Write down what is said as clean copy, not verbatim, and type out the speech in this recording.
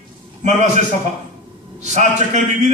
मरवा से सफा, 7 चक्कर बीबी।